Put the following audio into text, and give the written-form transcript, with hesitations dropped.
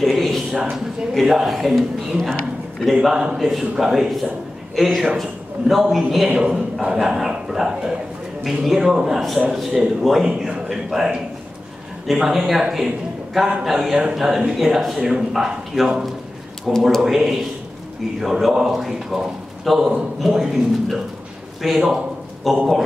Interesa que la Argentina levante su cabeza. Ellos no vinieron a ganar plata, vinieron a hacerse dueños del país. De manera que Carta Abierta debiera ser un bastión, como lo es, ideológico, todo muy lindo, pero